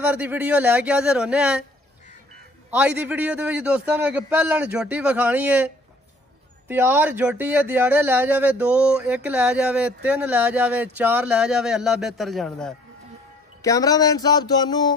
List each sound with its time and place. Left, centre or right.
0.1 s speech: centre
2.8 s speech: centre
6.7 s speech: centre